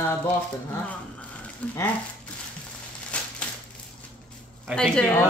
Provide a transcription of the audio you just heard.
Boston, huh? No, I'm not. Eh? I did.